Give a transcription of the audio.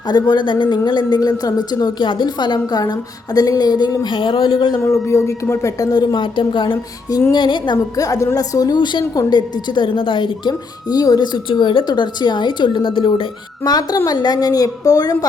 അതുപോലെ തന്നെ നിങ്ങൾ എന്തെങ്കിലും ശ്രമിച്ചു നോക്കി അതിൽ ഫലം കാണും. അതല്ലെങ്കിൽ ഏതെങ്കിലും ഹെയർ ഓയിലുകൾ നമ്മൾ ഉപയോഗിക്കുമ്പോൾ പെട്ടെന്നൊരു മാറ്റം കാണും. ഇങ്ങനെ നമുക്ക് അതിനുള്ള സൊല്യൂഷൻ കൊണ്ട് എത്തിച്ചു തരുന്നതായിരിക്കും ഈ ഒരു സ്വിച്ച് വേർഡ് തുടർച്ചയായി ചൊല്ലുന്നതിലൂടെ. മാത്രമല്ല, ഞാൻ എപ്പോഴും